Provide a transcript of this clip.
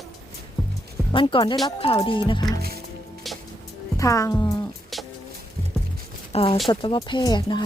วันก่อนได้รับข่าวดีนะคะ ทาง สัตวแพทย์นะคะ